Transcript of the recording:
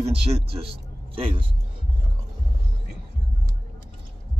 And shit. Just, Jesus.